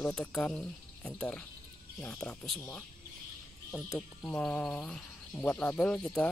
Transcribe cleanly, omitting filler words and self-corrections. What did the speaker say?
Lalu tekan enter. Nah, terhapus semua. Untuk membuat label kita